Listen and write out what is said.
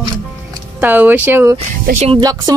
Tawa siya, oh. Tapos yung blocks.